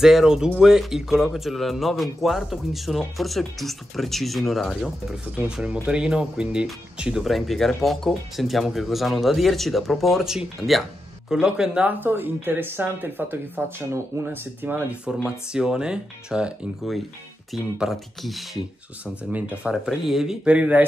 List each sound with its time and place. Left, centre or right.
0.0 s speech: centre
5.5 s speech: centre
7.2 s speech: centre
11.3 s speech: centre
11.8 s speech: right
15.2 s speech: centre
17.7 s speech: centre
19.3 s speech: right
19.9 s speech: centre
20.4 s speech: right